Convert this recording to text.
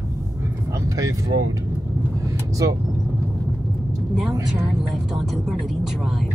Unpaved road. So now turn left onto Bernadine Drive.